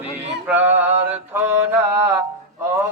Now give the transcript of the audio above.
প্রার্থনা।